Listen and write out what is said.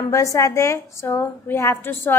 Numbers are there, so we have to solve.